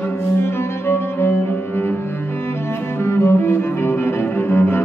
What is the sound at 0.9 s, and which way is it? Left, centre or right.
Cello, left.